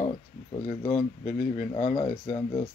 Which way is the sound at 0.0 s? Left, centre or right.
Centre.